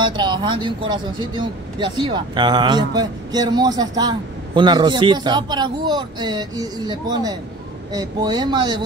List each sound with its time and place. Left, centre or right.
0.0 s speech: centre